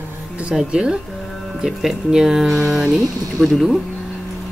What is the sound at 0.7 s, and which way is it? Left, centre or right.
Speech, centre.